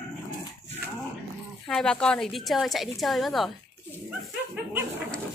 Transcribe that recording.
Hai ba con thì đi chơi, chạy đi chơi mất rồi.